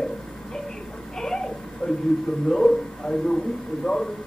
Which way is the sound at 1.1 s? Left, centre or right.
Centre.